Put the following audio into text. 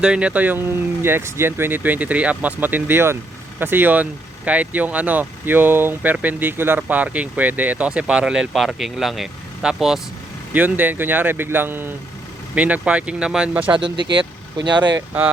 Nito yung next gen 2023 up, mas matindi yon. Kasi yon kahit yung ano, yung perpendicular parking pwede. Ito kasi parallel parking lang eh. Tapos yun din, kunyari biglang may nagparking naman masyadong dikit. Kunyari,